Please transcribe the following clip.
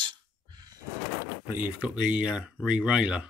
But you've got the re-railer.